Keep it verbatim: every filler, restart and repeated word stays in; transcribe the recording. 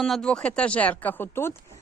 На двох етажерках отут.